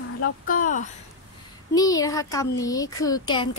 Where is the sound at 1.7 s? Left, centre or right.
Centre.